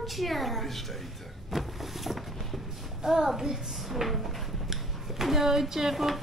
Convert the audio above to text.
Is het eten? Oh, dit is zo. Cadeautje voor.